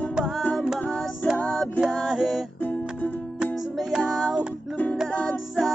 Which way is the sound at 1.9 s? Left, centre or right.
Centre.